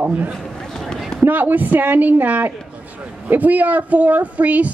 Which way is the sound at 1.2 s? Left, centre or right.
Right.